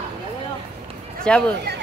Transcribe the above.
Siapa?